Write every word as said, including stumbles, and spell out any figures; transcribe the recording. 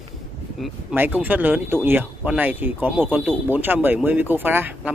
Máy công suất lớn thì tụ nhiều. Con này thì có một con tụ bốn trăm bảy mươi microfarad.